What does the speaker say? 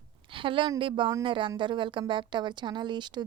Hello అండి, బాగున్నారు అందరూ? Welcome back to our channel east.